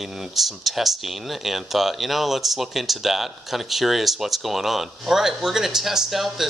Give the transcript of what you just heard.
Some testing and thought, you know, let's look into that. Kind of curious what's going on. All right, we're going to test out this.